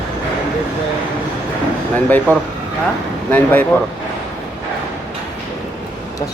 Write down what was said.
9 by 4. Ha? 9 by 4.